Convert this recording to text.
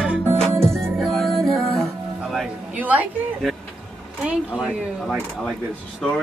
I like it. You like it? Yeah. Thank you. I like it. I like that it's a story.